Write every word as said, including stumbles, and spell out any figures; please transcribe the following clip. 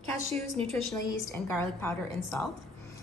Cashews, nutritional yeast, and garlic powder and salt.